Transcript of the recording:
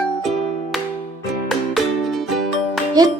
Ya.